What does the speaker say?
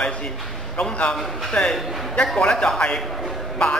先。咁即係一個咧就係扮。